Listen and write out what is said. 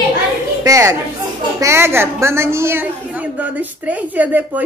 Pega, pega, bananinha. Que lindonas, 3 dias depois.